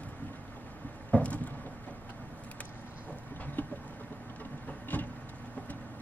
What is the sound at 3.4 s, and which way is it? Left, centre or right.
Vehicle, left.